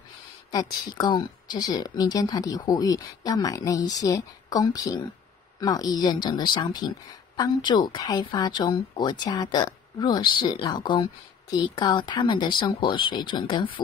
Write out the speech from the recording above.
来提供，就是民间团体呼吁要买那一些公平贸易认证的商品，帮助开发中国家的弱势劳工提高他们的生活水准跟福。